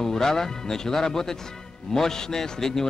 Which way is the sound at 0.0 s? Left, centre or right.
Centre.